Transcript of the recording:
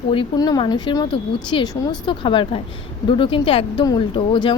পরিপূর্ণ মানুষের মতো গুছিয়ে সমস্ত খাবার খায়। ডোডো কিন্তু একদম উল্টো, ও যেমন।